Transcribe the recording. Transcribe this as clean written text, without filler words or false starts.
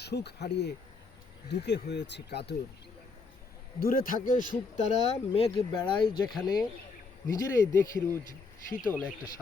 সুখ হারিয়ে দুঃখে হয়েছি কাতর। দূরে থাকে সুখ তারা, মেঘ বেড়ায় যেখানে, নিজেরই দেখি রোজ শীতল একটা।